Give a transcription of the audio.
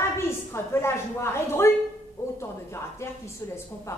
Bistre, pelage noir et dru, autant de caractères qui se laissent comparer.